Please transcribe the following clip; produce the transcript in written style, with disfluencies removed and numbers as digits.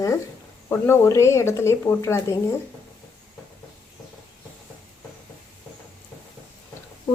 ஒன்றும் ஒரே இடத்துலையே போட்டுறாதீங்க.